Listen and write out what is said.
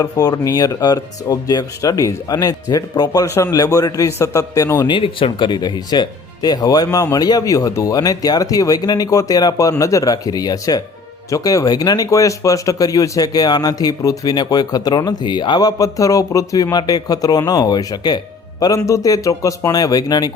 For Near Earth Object Studies અને jet propulsion laboratory સતત તેનું નિરીક્ષણ કરી રહી છે. તે હવાઈમાં મળી આવ્યું હતું અને ત્યારથી વૈજ્ઞાનિકો તેના પર નજર રાખી રહ્યા છે. જોકે વૈજ્ઞાનિકોએ સ્પષ્ટ કર્યું છે કે આનાથી પૃથ્વીને કોઈ ખતરો નથી. આવા પથ્થરો પૃથ્વી માટે ખતરો ન હોઈ શકે, પરંતુ તે ચોક્કસપણે વૈજ્ઞાનિકો.